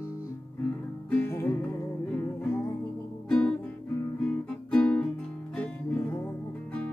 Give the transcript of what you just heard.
Jaime, Jaime,